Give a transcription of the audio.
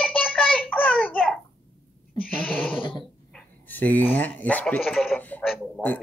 Sige nga. Sakto sa batang.